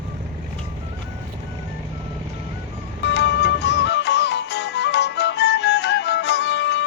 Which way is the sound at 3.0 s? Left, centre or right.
Left.